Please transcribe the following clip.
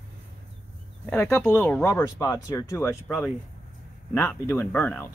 Got a couple little rubber spots here too. I should probably not be doing burnouts.